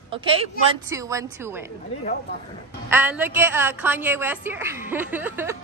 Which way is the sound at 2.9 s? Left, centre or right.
Centre.